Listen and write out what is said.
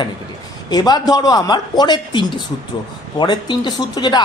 Negative. এবার ধরো আমার পরের তিনটে সূত্র যেটা।